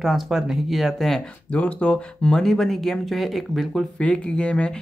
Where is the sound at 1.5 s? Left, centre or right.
Left.